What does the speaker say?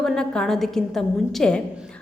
ಕಾಣೋದಕ್ಕಿಂತ ಮುಂಚೆ.